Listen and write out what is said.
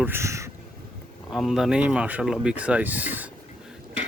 আমদানি মাশাআল্লাহ, big size.